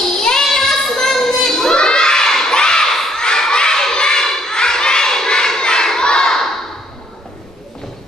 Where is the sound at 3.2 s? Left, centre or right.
Centre.